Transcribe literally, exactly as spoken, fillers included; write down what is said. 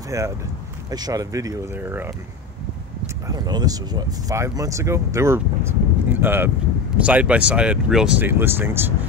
Had, I shot a video there, um, I don't know, this was what, five months ago? There were uh, side-by-side real estate listings.